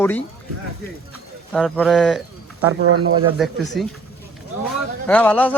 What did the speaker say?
করি, তারপরে অন্য বাজার দেখতেছি। কাকা ভালো আছো?